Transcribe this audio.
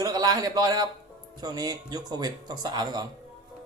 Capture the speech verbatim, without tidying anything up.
แล้วก็ล้างให้เรียบร้อยนะครับ ช่วงนี้ยุคโควิดต้องสะอาดไปก่อน